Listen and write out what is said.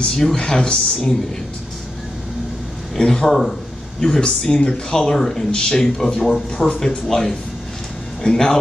You have seen it. In her, you have seen the color and shape of your perfect life, and now